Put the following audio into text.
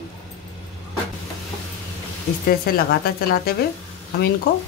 इस तरह से लगातार चलाते हुए हम इनको